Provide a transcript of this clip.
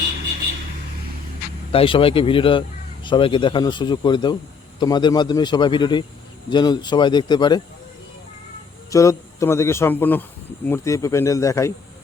তাই সবাইকে ভিডিওটা সবাইকে দেখানোর সুযোগ করে দাও, তোমাদের মাধ্যমে সবাই ভিডিওটি যেন সবাই দেখতে পারে। চলো তোমাদেরকে সম্পূর্ণ মূর্তি প্যান্ডেল দেখাই।